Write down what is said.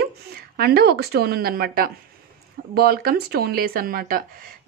And ఒక stone ఉందన్నమాట, బాల్కమ్ stone Lay's అనమాట.